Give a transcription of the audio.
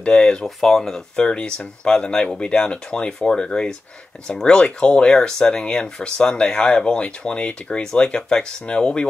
Day as we'll fall into the 30s, and by the night we'll be down to 24 degrees. And some really cold air setting in for Sunday, high of only 28 degrees. Lake effect snow. We'll be